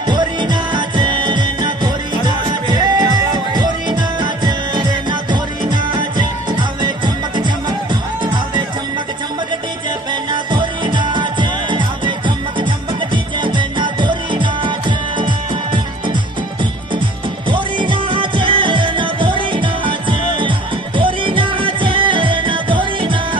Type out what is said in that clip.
गोरी नाचे ना गोरी नाचे, गोरी नाचे ना गोरी नाचे, आवे चमक चमक, आवे चमक चमक डीजे पे ना गोरी नाचे, आवे चमक चमक डीजे पे ना गोरी नाचे, गोरी नाचे ना गोरी नाचे, गोरी नाचे ना गोरी नाचे।